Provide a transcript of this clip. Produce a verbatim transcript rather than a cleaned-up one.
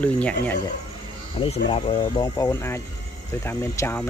លឺញាក់ញាក់ចេះអានេះសម្រាប់បងប្អូនអាចដូចថាមានចោល។